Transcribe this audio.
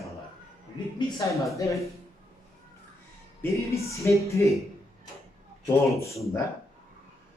Ritmik sayma demek belirli bir simetri doğrultusunda.